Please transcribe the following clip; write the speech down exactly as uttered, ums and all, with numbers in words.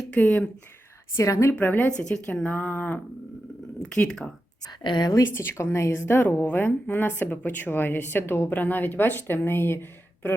Тільки сіра гниль проявляється тільки на квітках. Листячко в неї здорове, вона себе почуває добре. Навіть, бачите, в неї.